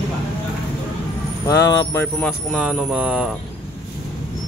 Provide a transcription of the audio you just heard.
May pumasok na ano, mga.